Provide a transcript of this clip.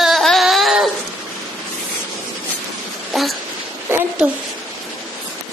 Ito.